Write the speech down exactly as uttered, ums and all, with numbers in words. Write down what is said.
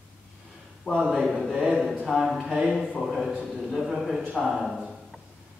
While they were there, the time came for her to deliver her child.